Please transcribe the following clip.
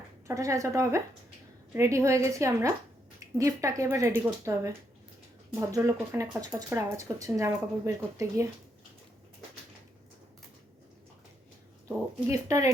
6টা 6:30 হবে। রেডি হয়ে গেছি আমরা। গিফটটাকে এবার রেডি করতে হবে। ভদ্রলোক ওখানে খচখচ করে আওয়াজ করছেন জামা কাপড় বের করতে গিয়ে। তো গিফটটা।